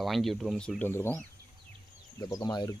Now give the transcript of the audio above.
வாங்கி விட்டுருவோம்னு சொல்லிட்டு வந்திருக்கோம். இந்த பக்கமாக இருக்குது.